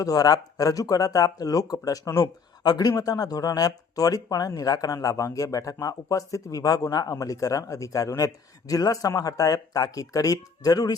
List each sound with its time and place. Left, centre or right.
0.0 s speech: left